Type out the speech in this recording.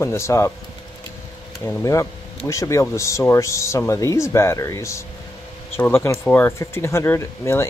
Open this up, and we should be able to source some of these batteries. So we're looking for 1500 milliamp.